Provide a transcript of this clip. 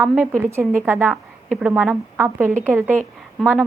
అమ్మే పిలిచింది కదా, ఇప్పుడు మనం ఆ పెళ్ళికి వెళ్తే మనం.